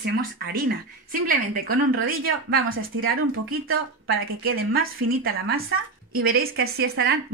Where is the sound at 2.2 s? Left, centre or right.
Right.